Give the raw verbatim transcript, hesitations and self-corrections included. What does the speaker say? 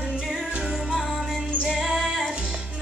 New mom and dad.